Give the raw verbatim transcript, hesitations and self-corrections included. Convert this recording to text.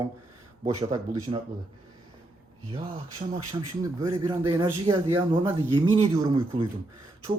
Boş yatak bulduğu için atladı. Ya akşam akşam şimdi böyle bir anda enerji geldi ya. Normalde yemin ediyorum uykuluydum. Çok.